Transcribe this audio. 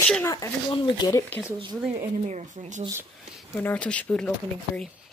Sure, not everyone would get it because it was really an anime reference. It was for Naruto Shippuden Opening 3.